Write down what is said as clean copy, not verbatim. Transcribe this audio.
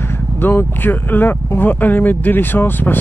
Donc là, on va aller mettre de l'essence parce